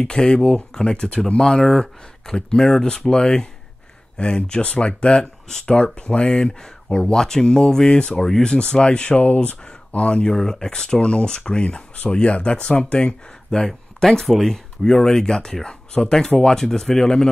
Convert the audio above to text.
cable connected to the monitor, click mirror display, and just like that, start playing or watching movies or using slideshows on your external screen. So yeah, that's something that thankfully we already got here. So thanks for watching this video. Let me know.